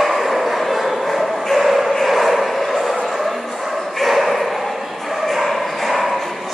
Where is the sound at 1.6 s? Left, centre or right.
Centre.